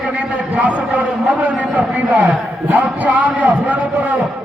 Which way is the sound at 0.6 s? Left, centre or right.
Right.